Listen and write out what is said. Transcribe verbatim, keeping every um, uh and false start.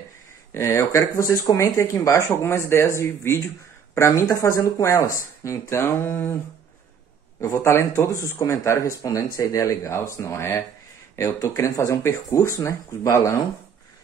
É, eu quero que vocês comentem aqui embaixo algumas ideias de vídeo pra mim tá fazendo com elas. Então, eu vou tá lendo todos os comentários, respondendo se a ideia é legal, se não é. Eu tô querendo fazer um percurso, né, com os balão.